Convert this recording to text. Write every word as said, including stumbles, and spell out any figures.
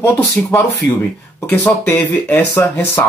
ponto cinco para o filme, porque só teve essa ressalva.